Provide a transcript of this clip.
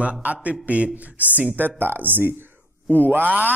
ATP sintetase. Uau!